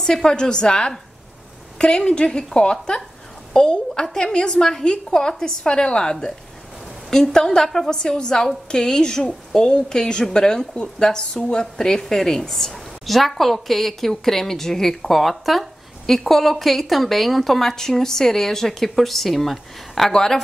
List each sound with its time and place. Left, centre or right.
0.0 s a woman's voice: centre
20.1 s a woman's voice: centre